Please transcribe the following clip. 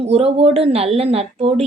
உறவோடு நல்ல நட்போடு.